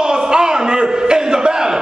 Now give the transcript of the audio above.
armor in the battle.